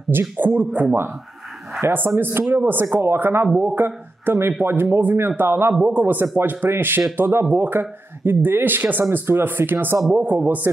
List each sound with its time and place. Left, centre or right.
0.1 s speech: right
2.0 s speech: right
5.8 s speech: right